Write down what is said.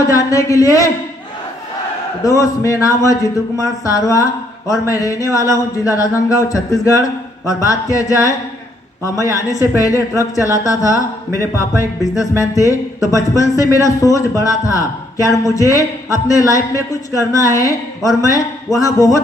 जानने के लिए दोस्त, मेरा नाम है जीतू कुमार सारवा और मैं रहने वाला हूँ जिला राजनांदगांव छत्तीसगढ़। और बात किया जाए, और मैं आने से पहले ट्रक चलाता था। मेरे पापा एक बिजनेसमैन थे, तो बचपन से मेरा सोच बड़ा था कि यार मुझे अपने लाइफ में कुछ करना है और मैं वहाँ बहुत।